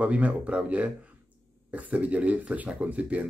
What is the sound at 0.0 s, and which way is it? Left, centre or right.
Speech, right.